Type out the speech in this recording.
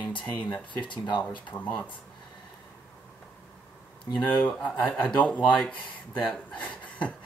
Maintain that $15 per month. You know, I don't like that.